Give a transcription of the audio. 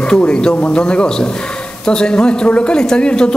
Y todo un montón de cosas. Entonces, nuestro local está abierto.